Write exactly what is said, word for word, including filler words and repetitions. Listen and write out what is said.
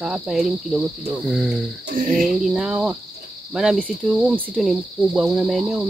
Hapa elimu kidogo kidogo Mm. e, ili nao, maana misitu huu msitu ni mkubwa, una maeneo.